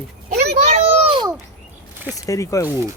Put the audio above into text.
এটা গরু। সেরি কয় উট।